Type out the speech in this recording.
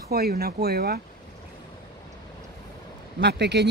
Hay una cueva más pequeña.